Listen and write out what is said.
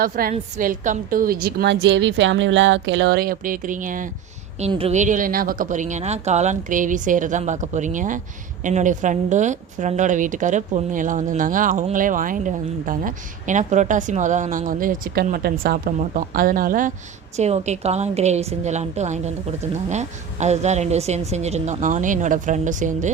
Friends, welcome to Vijikumar JV family vlog. எல்லோரும் எப்படி இருக்கிறீங்க? இன்று வீடியோவில் என்ன பார்க்க போகிறீங்கன்னா, காளான் கிரேவி செய்கிறது தான் பார்க்க போகிறீங்க. என்னுடைய ஃப்ரெண்டோட வீட்டுக்காரர், பொண்ணு எல்லாம் வந்திருந்தாங்க. அவங்களே வாங்கிட்டு வந்துட்டாங்க. ஏன்னா புரட்டாசி மாதம் நாங்கள் வந்து சிக்கன் மட்டன் சாப்பிட மாட்டோம். அதனால் சரி ஓகே காளான் கிரேவி செஞ்சலான்ட்டு வாங்கிட்டு வந்து கொடுத்துருந்தாங்க. அதுதான் ரெண்டு பேரும் சேர்ந்து செஞ்சுட்டு இருந்தோம், நானும் என்னோடய ஃப்ரெண்டும் சேர்ந்து.